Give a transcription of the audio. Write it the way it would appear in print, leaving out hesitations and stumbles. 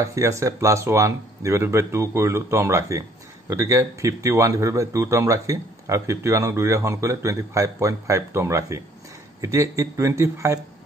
ৰাশি আছে, plus 1 divided by 2 কৰিলোঁ তম ৰাশি। গতিকে 51 divided by 2 তম ৰাশি আৰু 51ক 2ৰে হৰণ কৰিলে 25.5 তম ৰাশি। এতিয়া এই 25।